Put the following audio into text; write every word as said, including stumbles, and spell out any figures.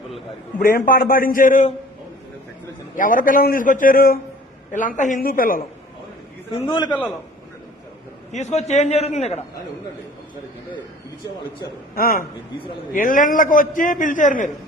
ఇప్పుడు ఏం పాట పాడించారు? ఎవరి పిల్లల్ని తీసుకొచ్చారు? వీళ్ళంతా హిందూ పిల్లలు, హిందువుల పిల్లలు తీసుకొచ్చి ఏం జరుగుతుంది ఇక్కడ? ఉండండి ఒకసారి, అంటే పిలిచే వాళ్ళు వచ్చారు. ఆ, నేను తీసుకురాలేదు. ఇళ్ళకు వచ్చి పిలిచారు మీరు.